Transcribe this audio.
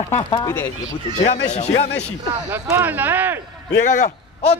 Viste, Llegá Messi, llegá Messi. La espalda, eh. Mira acá, acá.